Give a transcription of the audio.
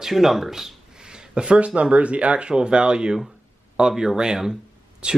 Two numbers. The first number is the actual value of your RAM,